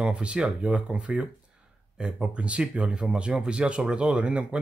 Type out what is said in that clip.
Oficial. Yo desconfío por principio de la información oficial, sobre todo teniendo en cuenta.